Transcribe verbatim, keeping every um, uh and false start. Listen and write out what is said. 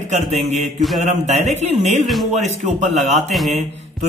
कर देंगे, क्योंकि अगर हम directly nail remover इसके ऊपर लगाते हैं तो।